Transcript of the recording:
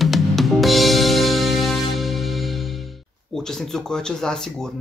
Učesnicu koja će zasigurno